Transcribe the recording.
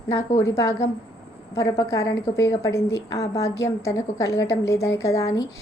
నాకు ఉరిభాగం పరోపకారానికి ఉపయోగపడింది. ఆ భాగ్యం తనకు కలగటం లేదని కదా అని.